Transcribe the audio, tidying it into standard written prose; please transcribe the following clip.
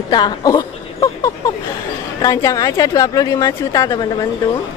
Juta. Oh. Ranjang aja 25 juta teman-teman tuh.